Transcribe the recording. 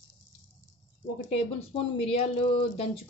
1 table spoon మిరియాలు దంచు.